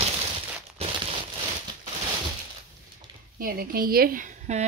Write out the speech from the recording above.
ये देखें, ये।